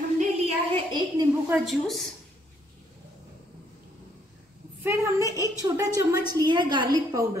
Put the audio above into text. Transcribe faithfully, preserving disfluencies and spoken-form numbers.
हमने लिया है एक नींबू का जूस। फिर हमने एक छोटा चम्मच लिया है गार्लिक पाउडर।